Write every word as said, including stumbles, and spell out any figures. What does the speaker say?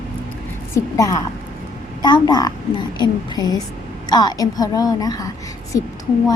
สิบดาบ เก้าดาบนะ Empress เอ่อ Emperor นะคะสิบถ้วย